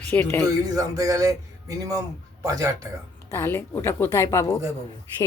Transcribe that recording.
সেটাই। দুটো ইলিশ আনতে গেলে মিনিমাম 5,000 টাকা। তাহলে ওটা কোথায় পাবো? কোথায় পাবো?